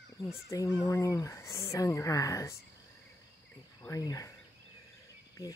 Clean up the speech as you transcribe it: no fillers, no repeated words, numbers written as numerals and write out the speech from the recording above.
Wednesday morning sunrise before you.